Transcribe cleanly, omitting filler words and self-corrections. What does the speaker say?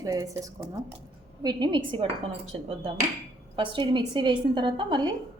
ఇట్లా వేసేసుకుందాం. వీటిని మిక్సీ పట్టుకొని వద్దాము. ఫస్ట్ ఇది మిక్సీ వేసిన తర్వాత మళ్ళీ.